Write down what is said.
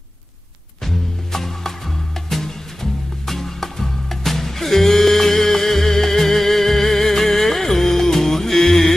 Hey, oh, hey.